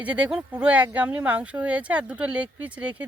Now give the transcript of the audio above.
এই যে দেখুন পুরো এক গামলি মাংস হয়েছে, আর দুটো লেগ পিস রেখে।